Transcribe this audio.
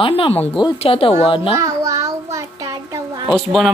Wana manggod, tsada wana. Wawa, tada, wawa. Usbo na.